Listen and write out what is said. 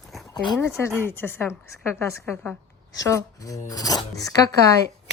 Він оце ж дивіться сам. Скака, скака. Що? Скакай.